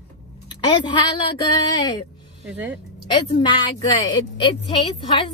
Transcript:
It's hella good. Is it? It's mad good. It tastes hard.